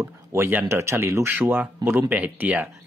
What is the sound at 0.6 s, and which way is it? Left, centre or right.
Speech, right.